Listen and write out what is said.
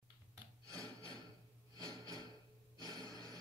(no speech)